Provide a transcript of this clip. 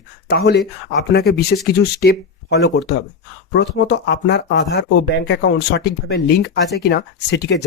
তাহলে আপনাকে বিশেষ কিছু স্টেপ ফলো করতে হবে। প্রথমত আপনার আধার ও ব্যাঙ্ক অ্যাকাউন্ট সঠিকভাবে লিঙ্ক আছে কিনা সেটিকে।